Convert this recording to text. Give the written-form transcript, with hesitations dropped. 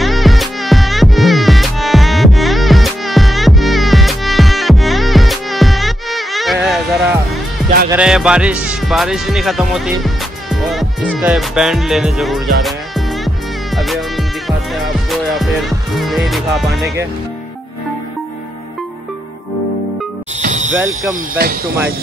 ज़रा क्या करें, बारिश नहीं ख़त्म होती और इसका बैंड लेने ज़रूर जा रहे हैं। अभी हम दिखाते हैं आपको या फिर नहीं दिखा पाने के। Welcome back to my.